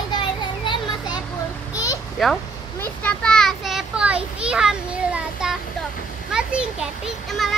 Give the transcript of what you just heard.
Laitoin sen semmoiseen purkkiin, mistä pääsee pois ihan millään tahtoo. Mä otin kepin ja mä.